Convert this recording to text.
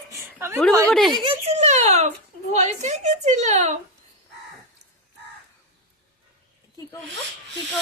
আমি ভয় পেয়ে গেছিলাম, ভয় পেয়ে গেছিলাম। কি করবো, কি?